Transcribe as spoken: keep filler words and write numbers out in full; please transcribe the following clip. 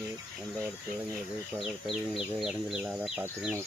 எந்த ஒரு பிள்ளைங்களுக்கு இப்போ பெரியவங்களுக்கு இடைஞ்சல் இல்லாத பார்த்துக்கணும்.